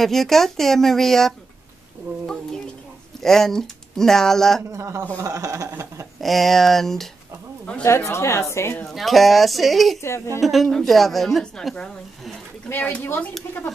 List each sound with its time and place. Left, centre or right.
0.0 s speech: centre
3.2 s speech: centre
4.7 s speech: right
6.2 s speech: centre
7.8 s a woman's voice: left
8.8 s speech: centre
10.0 s a woman's voice: left
10.4 s speech: centre
12.6 s a woman's voice: left